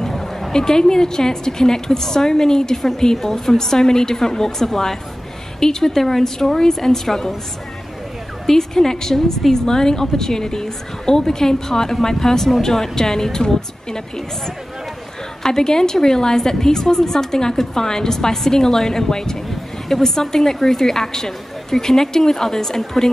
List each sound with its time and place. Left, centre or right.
0.0 s a sound: centre
0.5 s a woman's voice: left
8.5 s a woman's voice: centre
15.4 s a woman's voice: left